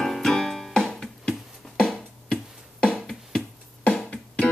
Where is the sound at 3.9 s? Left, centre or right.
Left.